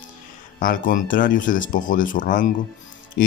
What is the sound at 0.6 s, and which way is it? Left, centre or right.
Speech, left.